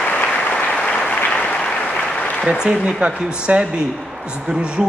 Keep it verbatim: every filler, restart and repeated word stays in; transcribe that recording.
Predsednika, ki v sebi združuje.